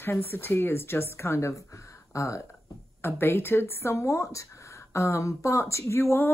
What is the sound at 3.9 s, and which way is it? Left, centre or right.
Speech, left.